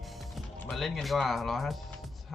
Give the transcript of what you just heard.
มาเล่นกันดีกว่า150